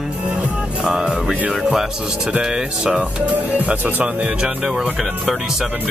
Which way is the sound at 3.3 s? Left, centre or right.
Right.